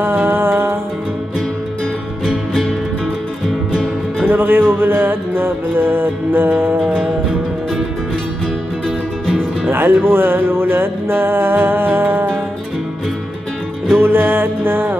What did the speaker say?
نبغيو بلادنا بلادنا، نعلموها لولادنا لولادنا.